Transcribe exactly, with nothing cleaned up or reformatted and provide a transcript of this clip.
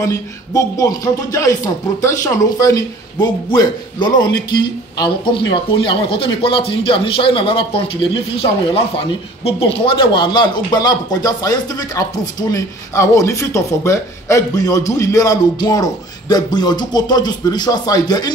Ni gbogbo nǹkan tó jẹ́ àìsàn, protection ló ń fẹ́ ni, gbogbo ẹ̀ lọ́lọ́run ní kí àwọn company wa kó ní. Àwọn ẹ̀kọ́ tẹ̀mí kọ́ láti India, ní China, lára country lèmi fi ń ṣàwọn èèyàn láǹfààní. Gbogbo nǹkan wá dẹ̀ wà halal, ó gba lab kọjá, scientific approved tún ni. Àwọn ò ní fìtọ̀ fọ̀gbẹ́. Ẹ gbìyànjú, ìlera lògùn ọ̀rọ̀. Dẹ̀ gbìyànjú kó tọ́jú spiritual side ẹ.